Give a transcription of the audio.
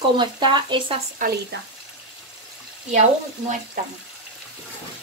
Cómo están esas alitas. Y aún no están.